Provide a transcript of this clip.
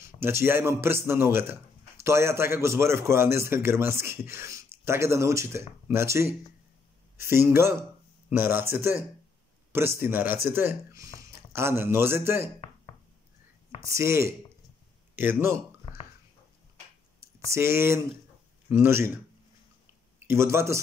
Значи, ја имам прст на ногата. Тоа ја така го зборев кога не знаев германски. Така да научите. Значи, Finger на рацете, прсти на рацете, а на нозете Zeh едно, Zehen множина. И во двата